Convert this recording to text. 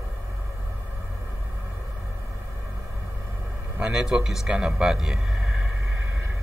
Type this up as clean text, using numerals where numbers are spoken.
My network is kind of bad here.